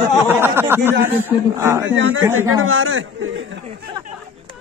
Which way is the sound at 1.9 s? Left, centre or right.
Right.